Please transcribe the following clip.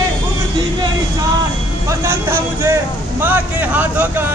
उम्र थी मेरी 4, पसंद था मुझे माँ के हाथों का।